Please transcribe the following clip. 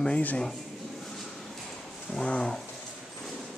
Amazing. Wow.